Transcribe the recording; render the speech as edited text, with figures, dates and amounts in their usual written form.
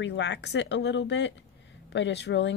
Relax it a little bit by just rolling.